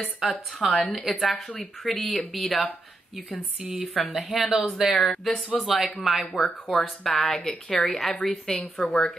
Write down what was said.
A ton. It's actually pretty beat up. You can see from the handles there. This was like my workhorse bag. Carry everything for work.